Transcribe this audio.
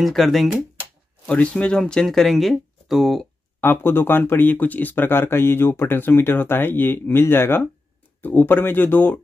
Change कर देंगे। और इसमें जो हम चेंज करेंगे तो आपको दुकान पर ये कुछ इस प्रकार का ये जो पोटेंशियोमीटर होता है ये मिल जाएगा। तो ऊपर में जो दो